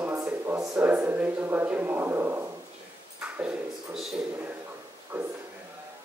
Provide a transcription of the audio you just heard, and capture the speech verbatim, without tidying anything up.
Se posso essere d'aiuto in qualche modo, preferisco scegliere, ecco, questo.